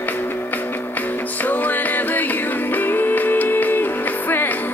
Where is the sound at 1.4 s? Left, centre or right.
Left.